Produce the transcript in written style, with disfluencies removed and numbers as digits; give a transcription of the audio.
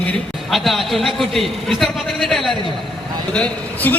വരും. അതാ ചുണക്കുട്ടി മിസ്റ്റർ പത്തനംതിട്ട അല്ലായിരുന്നു അത്. സുഹൃത്ത്.